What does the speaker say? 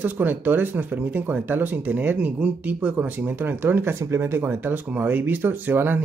Estos conectores nos permiten conectarlos sin tener ningún tipo de conocimiento en electrónica, simplemente conectarlos como habéis visto, se van a